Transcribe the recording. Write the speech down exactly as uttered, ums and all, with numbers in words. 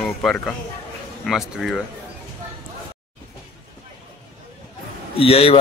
ऊपर का मस्त व्यू है। यही।